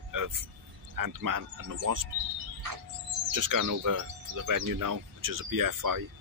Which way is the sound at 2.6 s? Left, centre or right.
Right.